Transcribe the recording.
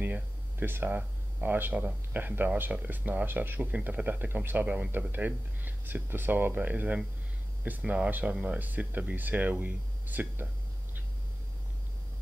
9، 10، 11، 12. شوف انت فتحت كم صابع وانت بتعد، 6 صوابع. إذن 12 ناقص 6 بيساوي 6.